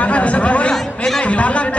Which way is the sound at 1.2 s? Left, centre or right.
Left.